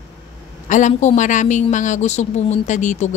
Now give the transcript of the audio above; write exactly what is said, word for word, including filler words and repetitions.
Alam ko maraming mga gustong pumunta dito.